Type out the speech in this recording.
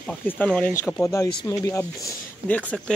Pakistan orange का पौधा, इसमें भी आप देख सकते हैं।